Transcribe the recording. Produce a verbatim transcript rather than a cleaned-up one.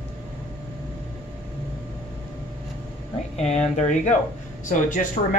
Right, and there you go. So just remember.